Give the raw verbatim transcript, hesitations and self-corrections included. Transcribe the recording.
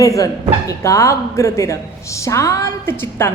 जण एकाग्रतेनं शांत चित्तानं.